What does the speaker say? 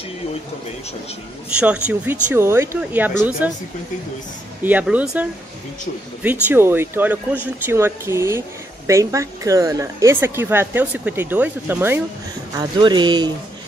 28 também, shortinho. Shortinho 28 e a blusa? Até o 52. E a blusa? 28. 28. Olha o conjuntinho aqui, bem bacana. Esse aqui vai até o 52, o tamanho? Adorei.